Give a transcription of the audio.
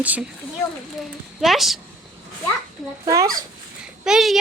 İçin. Biliyorum biliyorum. Ver. Ya bırak. Ver. Ver.